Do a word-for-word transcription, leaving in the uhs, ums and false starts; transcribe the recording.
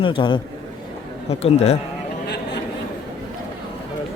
잘 할 건데.